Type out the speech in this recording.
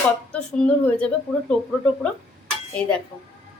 কত সুন্দর হয়ে যাবে, পুরো টোপরো টোপরো। এই দেখো।